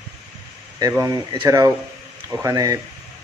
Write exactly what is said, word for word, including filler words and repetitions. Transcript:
এবং এছাড়াও ওখানে।